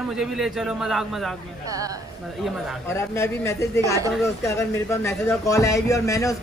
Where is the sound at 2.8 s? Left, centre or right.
Centre.